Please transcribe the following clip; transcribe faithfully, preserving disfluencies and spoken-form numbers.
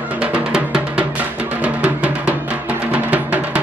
(no speech)